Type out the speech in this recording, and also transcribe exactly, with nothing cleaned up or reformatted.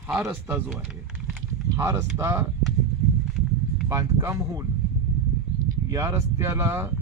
हा रस्ता जो आहे, हा रस्ता बांधकाम होऊन या रस्त्याला.